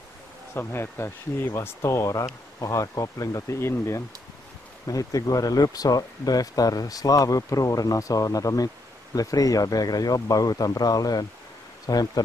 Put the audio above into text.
Som heter Shivas tårar och har koppling då till Indien. Men hit till Guadeloupe så då efter slavupproren så när de inte blev fria och vägrade jobba utan bra lön så hämtade